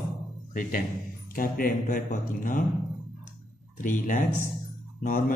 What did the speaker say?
Return. Capital employed பார்த்தீங்கன்னா 3 lakhs. Normal.